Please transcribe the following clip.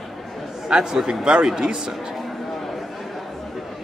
That's looking very decent.